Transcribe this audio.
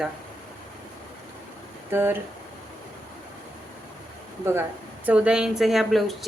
तर बघा, 14 इंच ह्या ब्लाऊजची.